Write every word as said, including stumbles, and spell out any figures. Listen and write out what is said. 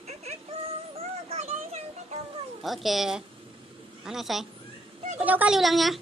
Tunggu, kok jangan sampai tunggu. Oke. Mana saya? Kok jauh kali ulangnya?